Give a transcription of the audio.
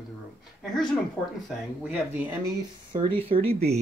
The room. Now here's an important thing. We have the ME3030B.